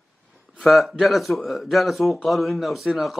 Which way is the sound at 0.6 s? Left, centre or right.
Centre.